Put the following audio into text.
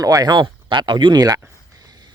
อ้อยเฮาตัดเอาอยู่นี่ละ